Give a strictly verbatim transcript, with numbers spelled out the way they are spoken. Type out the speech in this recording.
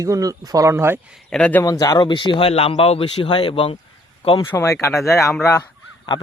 দ্বিগুণ ফলন হয়। এটা যেমন জারও বেশি হয়, লম্বাও বেশি হয় এবং কম সময় কাটা যায়। আমরা।